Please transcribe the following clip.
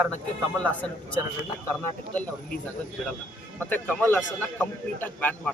ಕಾರಣಕ್ಕೆ ಕಮಲ್ ಹಾಸನ್ ಪಿಕ್ಚರ್ಗಳನ್ನ ಕರ್ನಾಟಕದಲ್ಲಿ ನಾವು ರಿಲೀಸ್ ಆಗೋದು ಬಿಡಲ್ಲ. ಮತ್ತೆ ಕಮಲ್ ಹಾಸನ್ನ ಕಂಪ್ಲೀಟ್ ಆಗಿ ಬ್ಯಾನ್.